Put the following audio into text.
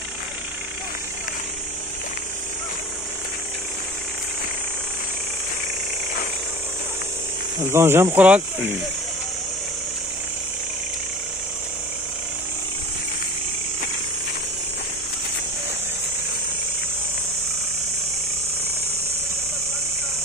Danger ameqqran.